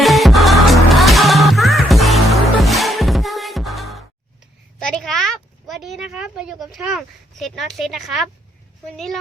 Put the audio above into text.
สวัสดีครับ วันนี้นะครับมาอยู่กับช่องเซตน็อตเซตนะครับ วันนี้เรา